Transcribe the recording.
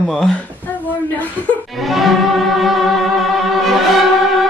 I won't know.